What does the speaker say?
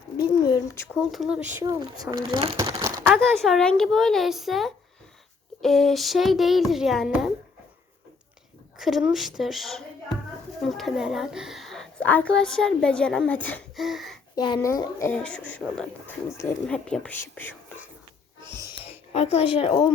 Bilmiyorum, çikolatalı bir şey oldu sanırım. Arkadaşlar, rengi böyleyse şey değildir yani. Kırılmıştır muhtemelen. Arkadaşlar, beceremedim. Yani şuraları da temizleyelim. Hep yapış yapış oldu. Arkadaşlar.